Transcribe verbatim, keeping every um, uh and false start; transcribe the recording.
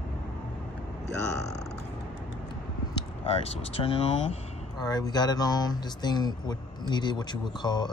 Yeah. All right, so it's turning on. All right, we got it on. This thing would needed what you would call